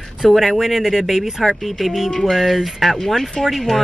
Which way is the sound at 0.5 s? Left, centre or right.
Centre.